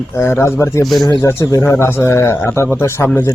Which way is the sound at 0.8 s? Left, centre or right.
Centre.